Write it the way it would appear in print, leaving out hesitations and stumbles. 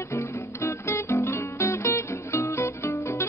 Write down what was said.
(no speech)